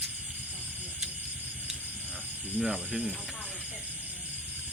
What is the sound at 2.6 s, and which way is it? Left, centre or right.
Speech, centre.